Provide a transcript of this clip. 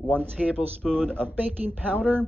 1 tablespoon of baking powder.